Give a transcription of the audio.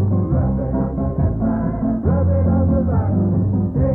Rub it on the left side, rub it on the right.